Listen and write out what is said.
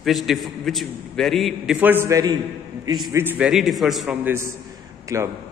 Which very differs from this club.